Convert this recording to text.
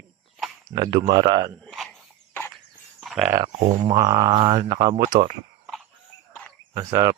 Na dumaraan. Kaya kung mga nakamotor, ang sarap.